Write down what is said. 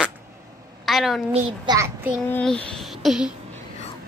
I don't need that thingy.